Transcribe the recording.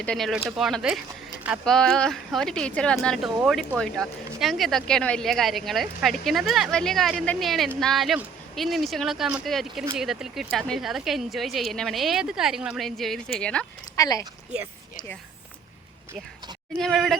തന്നെയുള്ളൂ പോണത്. അപ്പോൾ ഒരു ടീച്ചർ വന്നിട്ട് ഓടിപ്പോയിട്ടോ. ഞങ്ങൾക്ക് ഇതൊക്കെയാണ് വലിയ കാര്യങ്ങൾ. പഠിക്കണത് വലിയ കാര്യം തന്നെയാണ്, എന്നാലും ഈ നിമിഷങ്ങളൊക്കെ നമുക്ക് ഒരിക്കലും ജീവിതത്തിൽ കിട്ടാത്ത, അതൊക്കെ എൻജോയ് ചെയ്യുന്ന വേണം. ഏത് കാര്യങ്ങളും നമ്മൾ എൻജോയ് ചെയ്ത് ചെയ്യണം, അല്ലേ? യെസ്. ഞങ്ങളിവിടെ.